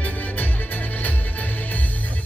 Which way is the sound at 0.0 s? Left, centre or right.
Left.